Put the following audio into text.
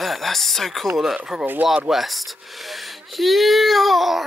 That's so cool, look, proper Wild West. Yeah.